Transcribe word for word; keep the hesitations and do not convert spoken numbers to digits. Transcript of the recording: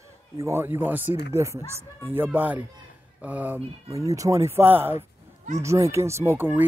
You're gonna, you're gonna see the difference in your body. Um, when you're twenty-five, you drinking, smoking weed.